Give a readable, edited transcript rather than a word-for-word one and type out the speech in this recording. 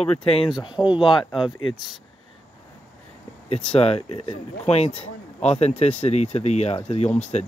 Retains a whole lot of its quaint authenticity to the Olmsted